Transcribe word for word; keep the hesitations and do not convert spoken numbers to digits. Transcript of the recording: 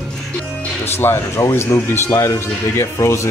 The sliders, always lube these sliders. If they get frozen.